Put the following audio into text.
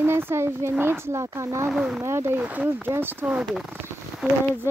Bine ați venit la canalul meu de YouTube Just Toby.